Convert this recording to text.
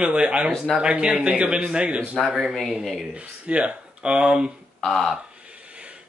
I can't think of any negatives. There's not very many negatives. Yeah.